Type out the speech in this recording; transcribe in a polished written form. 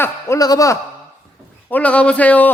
올라가 봐. 올라가 보세요.